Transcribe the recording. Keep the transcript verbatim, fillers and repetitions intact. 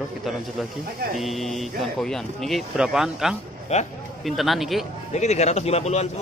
Kita lanjut lagi di Kang Koyan. Niki berapaan, Kang? Hah? Pintenan niki? Niki tiga ratus lima puluhan semua.